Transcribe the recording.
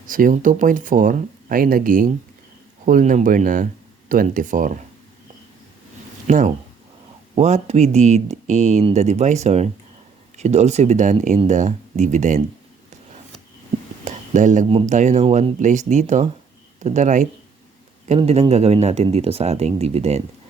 So yung 2.4 ay naging whole number na 24. Now, what we did in the divisor should also be done in the dividend. Dahil nag-move tayo ng one place dito to the right, ganun din ang gagawin natin dito sa ating dividend.